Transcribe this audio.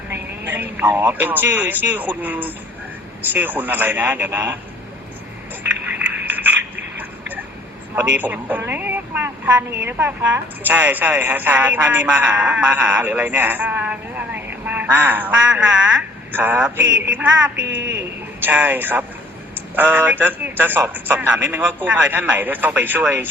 ในนี้ไม่มี อ๋อเป็นชื่อคุณอะไรนะ เดี๋ยวนะ พอดีผม ตัวเล็กมากธานีหรือเปล่าคะ ใช่ใช่ฮะธานีมาหาหรืออะไรเนี่ยฮะ หรืออะไรมา อ่า มาหา ครับพี่ 45 ปี ใช่ครับ จะสอบถามนิดนึงว่ากู้ภัยท่านไหนได้เข้าไปช่วย